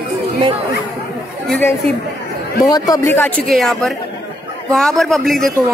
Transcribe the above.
You can see बहुत public आ चुकी है यहाँ पर। वहाँ पर पब्लिक देखो।